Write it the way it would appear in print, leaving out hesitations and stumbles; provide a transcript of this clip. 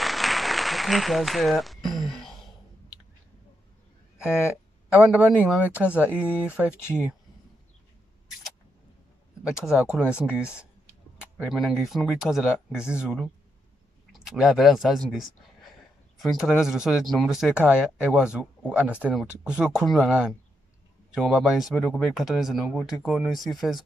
Okay guys, abantu abaningi uma bechaza i-5G bachaza kakhulu ngesiNgisi. Mina ngifuna ukuyichazela ngesiZulu. Ya, vele angisazi isiNgisi. Ngifuna ukuyichaza ngesiZulu so that nomuntu osekhaya ekwazi uku-understand ukuthi kusuke kukhulunywa ngani. Njengoba abanye sebelokhu beyiqhathanisa nokuthi khona isifo.